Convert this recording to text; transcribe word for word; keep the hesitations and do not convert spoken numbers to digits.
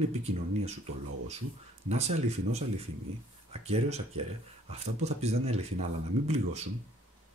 Επικοινωνία σου, το λόγο σου, να είσαι αληθινός αληθινή, ακέραιος ακέραια, αυτά που θα πεις δεν είναι αληθινά, αλλά να μην πληγώσουν.